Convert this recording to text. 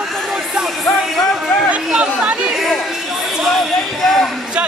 Let's go, Sonny.